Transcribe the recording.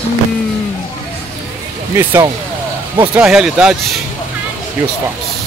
Missão: mostrar a realidade e os fatos.